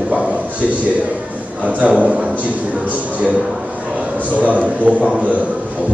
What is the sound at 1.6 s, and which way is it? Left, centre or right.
Speech, right.